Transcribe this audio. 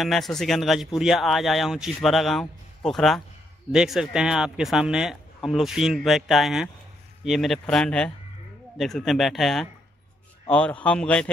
मैं शशिकांत गाजीपुरिया आज आया हूँ चितबड़ा गांव पोखरा। देख सकते हैं आपके सामने हम लोग 3 व्यक्ति आए हैं। ये मेरे फ्रेंड है, देख सकते हैं बैठे हैं। और हम गए थे।